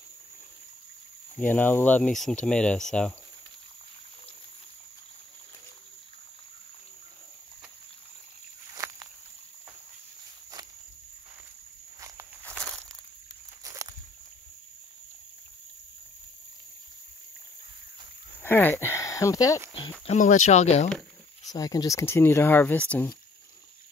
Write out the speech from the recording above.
Again, I love me some tomatoes, so. All right, and with that, I'm gonna let y'all go so I can just continue to harvest and